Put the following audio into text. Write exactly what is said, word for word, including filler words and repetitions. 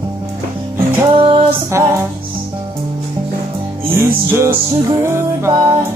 Because the past is just a goodbye.